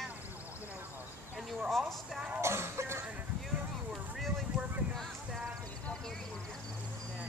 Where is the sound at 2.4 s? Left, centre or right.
Right.